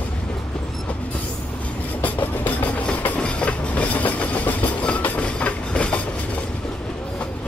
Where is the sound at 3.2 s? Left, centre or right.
Left.